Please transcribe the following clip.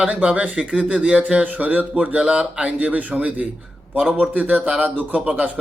আনুষ্ঠানিকভাবে স্বীকৃতি দিয়েছে শরীয়তপুর জেলার আইনজীবী সমিতি। পরবর্তীতে তারা দুঃখ প্রকাশ।